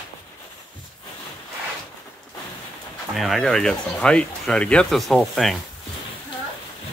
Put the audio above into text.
Man, I gotta get some height, try to get this whole thing.